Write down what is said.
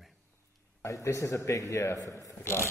This is a big year for the Glasgow.